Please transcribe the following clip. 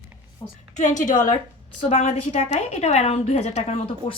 $20। So Bangladeshi টাকায় এটাও around 2000 টাকার মতো পড়ছে।